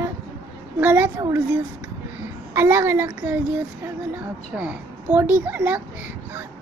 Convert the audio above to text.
गला तोड़ दिया उसका, अलग अलग कर दिया उसका गला। अच्छा। बॉडी का अलग।